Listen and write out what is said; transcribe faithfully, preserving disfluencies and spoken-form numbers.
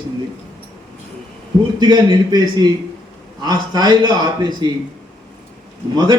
పూర్తిగా నిలిపేసి, ఆ స్థాయిలో ఆపేసి మొదటి.